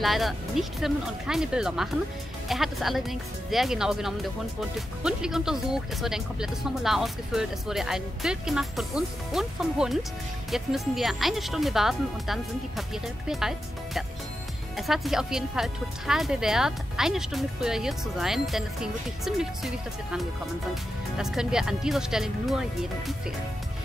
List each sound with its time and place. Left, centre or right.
0.0 s speech: centre